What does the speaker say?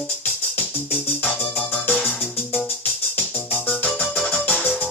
(no speech)